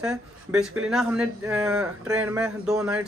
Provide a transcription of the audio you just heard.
Basically ना हमने train में 2 नाइट।